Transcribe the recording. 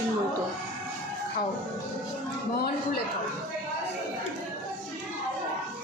মতো খাও, মন খুলে খাও।